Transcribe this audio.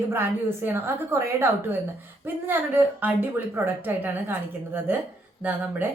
Brand use ചെയ്യണം, അതൊക്കെ കുറേ ഡൗട്ട് വരുന്നത്. അപ്പോൾ ഇന്ന് ഞാനൊരു അടിപൊളി പ്രൊഡക്റ്റ് ആയിട്ടാണ് കാണിക്കുന്നത്. അത് ഇതാ നമ്മുടെ